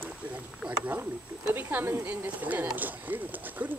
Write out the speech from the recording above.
I ground meat. He'll be coming in just a minute. I hated that. I couldn't.